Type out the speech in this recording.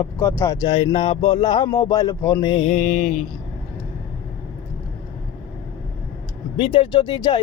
কথা যায় না বলা মোবাইল ফোনে। বিদেশ যদি যাই।